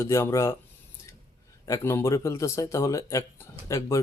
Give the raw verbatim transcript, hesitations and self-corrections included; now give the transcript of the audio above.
যদি আমরা এক নম্বরে ফেলতে চাই তাহলে এক একবার।